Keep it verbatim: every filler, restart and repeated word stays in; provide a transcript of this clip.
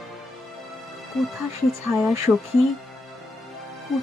কোথা সে ছায়া সখী?